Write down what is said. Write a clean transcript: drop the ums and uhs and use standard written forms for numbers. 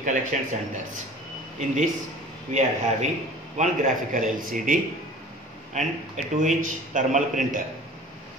Collection centers. In this, we are having one graphical LCD and a 2-inch thermal printer.